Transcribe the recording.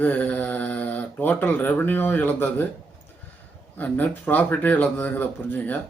இது total revenue இழந்தது, net ப்ராஃபிட்டே இழந்ததுங்கிறத புரிஞ்சுங்க.